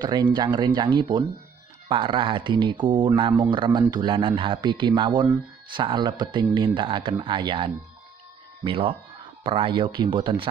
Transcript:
Rencang-rencangipun, Pak Rahadi niku namung remen dolanan HP kemawon salebeting nindakaken ayahan. Mila prayogi mboten.